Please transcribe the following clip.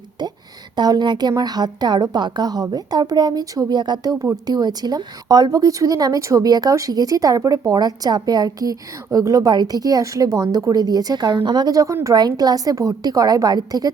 তাহলে নাকি আমার হাতটা আরও পাকা হবে। তারপরে আমি ছবি আঁকাতেও ভর্তি হয়েছিলাম। অল্প কিছুদিন আমি ছবি আঁকাও শিখেছি, তারপরে পড়ার চাপে আর কি ওইগুলো বাড়ি থেকেই আসলে বন্ধ করে দিয়েছে। কারণ আমাকে যখন ড্রয়িং ক্লাসে ভর্তি করায় বাড়ির থেকে।